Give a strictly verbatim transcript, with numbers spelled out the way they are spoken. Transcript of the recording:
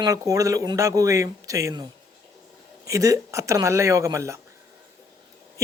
കൂടുതൽ ഉണ്ടാക്കുകയും ചെയ്യുന്നു. ഇത് അത്ര നല്ല യോഗമല്ല.